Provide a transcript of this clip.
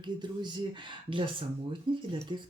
Друзі, для самотніх і для тих,